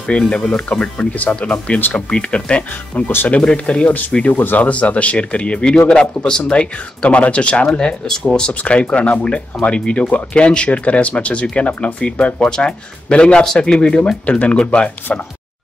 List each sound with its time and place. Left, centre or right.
0.3 s speech: left
14.2 s speech: left